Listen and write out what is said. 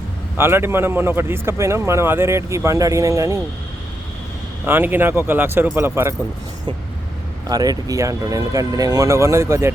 Already మనం మొన్న ఒకటి తీసుకుపోయినాం, మనం అదే రేటుకి బండి అడిగినాం, కానీ ఆనికి నాకు 1 లక్ష రూపాయల ఫరక్ ఉంది ఆ రేటుకి అంటుండే. ఎందుకంటే నేను మొన్న కొన్నది కొద్దిగా.